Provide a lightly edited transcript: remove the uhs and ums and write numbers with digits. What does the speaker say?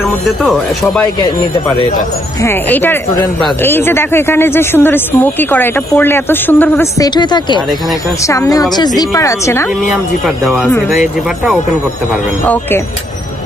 মধ্যে তো সবাই নিতে পারে এটা। হ্যাঁ, এটার এই যে দেখো এখানে যে সুন্দর স্মোকি করা, এটা পরলে এত সুন্দরভাবে সেট হয়ে থাকে। আর এখানে একটা সামনে হচ্ছে জিপার আছে না, প্রিমিয়াম জিপার দেওয়া আছে, এটা এই জিপারটা ওপেন করতে পারবেন। ওকে।